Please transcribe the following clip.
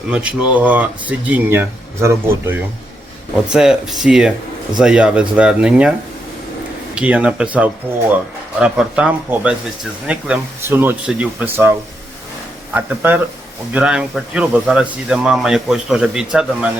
Ночного сидіння за роботою. Оце всі заяви, звернення, які я написав по рапортам, по безвісті зниклим. Всю ніч сидів, писав. А тепер убираємо квартиру, бо зараз їде мама якогось теж бійця до мене.